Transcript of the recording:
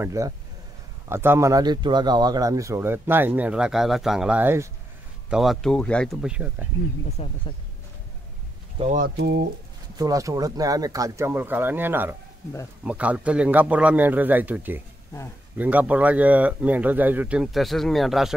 म्हटलं आता म्हणाली तुला गावाकडे आम्ही सोडत नाही, मेंढरा कायला चांगला आहेस तेव्हा तू ह्या इथं बसूया काय. बसा बसा. तेव्हा तू तुला सोडत नाही, आम्ही खालच्या मुलकाला नेणार. मग खालतं लिंगापूरला मेंढरं जायत होते. लिंगापूरला मेंढरं जायचं होते, तसंच मेंढरा असं.